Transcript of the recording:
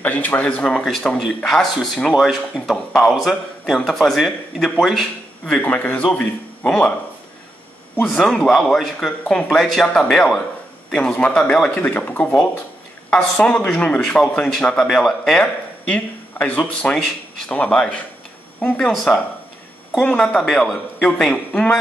A gente vai resolver uma questão de raciocínio lógico, então pausa, tenta fazer e depois vê como é que eu resolvi. Vamos lá. Usando a lógica, complete a tabela. Temos uma tabela aqui, daqui a pouco eu volto. A soma dos números faltantes na tabela é e as opções estão abaixo. Vamos pensar. Como na tabela eu tenho uma